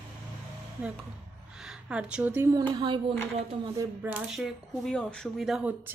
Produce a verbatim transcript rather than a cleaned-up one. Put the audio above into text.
দেখো, আর যদি মনে হয় বন্ধুরা তোমাদের ব্রাশে খুবই অসুবিধা হচ্ছে।